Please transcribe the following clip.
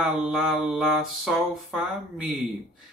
Lá, Lá, Sol, Fá, Mi.